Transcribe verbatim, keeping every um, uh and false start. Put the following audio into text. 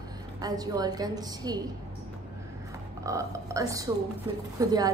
As you all can see. So मेरे को खुद याद।